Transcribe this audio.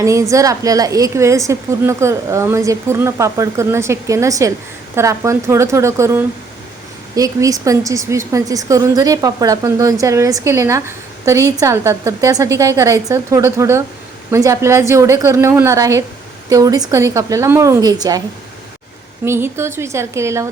आणि जर आपल्याला एक वेळेस हे पूर्ण म्हणजे पूर्ण पापड करणं शक्य नसेल तर आपण थोडं थोडं करून एक 20-25 20-25 करून जरी हे पापड आपण 2-4 वेळेस केले ना तरीही चालतात. तर त्यासाठी काय करायचं, थोडं थोडं म्हणजे आपल्याला जेवढे करणं होणार आहेत तेवढीच कणिक आपल्याला मळून घ्यायची आहे. मीही तोच विचार केलेला होता.